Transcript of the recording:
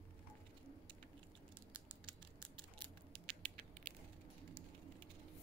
(no speech)